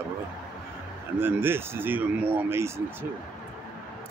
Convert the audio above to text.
And then this is even more amazing too.